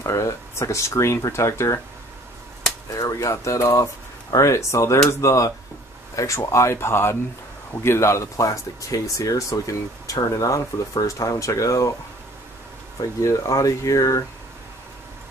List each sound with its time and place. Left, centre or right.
0.0 s speech: left
2.9 s speech: left
13.2 s speech: left